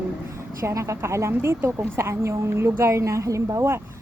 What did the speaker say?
Siya nakakaalam dito kung saan yung lugar na halimbawa.